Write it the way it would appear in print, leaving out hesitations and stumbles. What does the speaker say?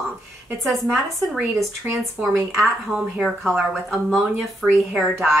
It says Madison Reed is transforming at-home hair color with ammonia-free hair dye.